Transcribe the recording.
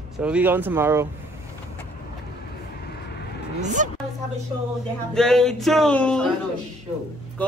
So we'll be going tomorrow. Have a show. They have Day 2. Show.